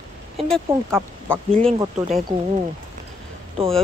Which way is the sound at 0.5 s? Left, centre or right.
Centre.